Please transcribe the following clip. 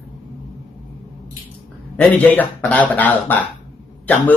នេះនិយាយដល់បដើបដើបាទចាំមើល។